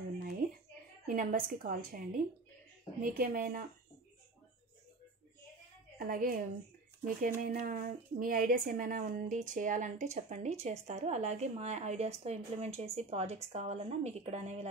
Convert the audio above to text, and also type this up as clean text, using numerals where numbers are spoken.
ఉన్నాయి. ఈ నెంబర్స్కి కాల్ చేయండి. మీకేమైనా అలాగే మీకేమైనా మీ ఐడియాస్ ఏమైనా ఉండి చేయాలంటే చెప్పండి, చేస్తారు. అలాగే మా ఐడియాస్తో ఇంప్లిమెంట్ చేసి ప్రాజెక్ట్స్ కావాలన్నా మీకు ఇక్కడ అనేవి.